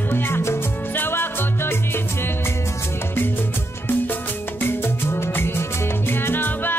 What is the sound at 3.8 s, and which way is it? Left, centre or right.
Music, left.